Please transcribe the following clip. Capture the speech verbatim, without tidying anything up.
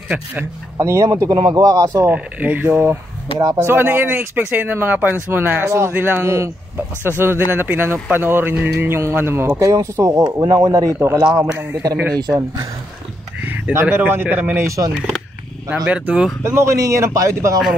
Kanina muntik ko na magawa kaso medyo nahirapan. So ano yung expect sa'yo ng mga fans mo na susunod nilang sa sunod nila na pinano panoorin yung ano mo? Huwag kayong susuko. Unang-una rito, kailangan mo ng determination. Number one, determination. Number two. Ba't mo kiningi ng payo, di ba nga?